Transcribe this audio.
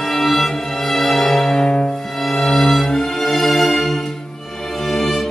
(no speech)